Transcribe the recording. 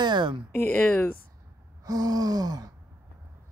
Him. He is. Oh.